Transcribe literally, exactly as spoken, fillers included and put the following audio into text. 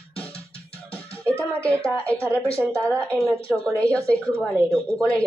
Esta maqueta está representada en nuestro colegio Seis Cruz Valero, un colegio.